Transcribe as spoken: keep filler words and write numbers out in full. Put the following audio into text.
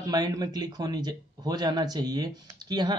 Mind में click होनी हो जाना चाहिए कि यहाँ।